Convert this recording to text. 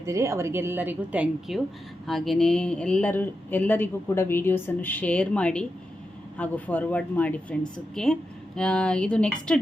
ಅವರಿಗೆಲ್ಲರಿಗೂ thank you. ಹಾಗೆಯೇ ಎಲ್ಲರಿಗೂ ಕೂಡ ವೀಡಿಯೋಸನ್ನು ಶೇರ್ ಮಾಡಿ ಹಾಗೂ ಫಾರ್ವರ್ಡ್ ಮಾಡಿ ಫ್ರೆಂಡ್ಸ್. ಓಕೆ, ಇದು ನೆಕ್ಸ್ಟ್.